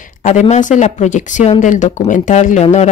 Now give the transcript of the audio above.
Además de la proyección del documental Leonora.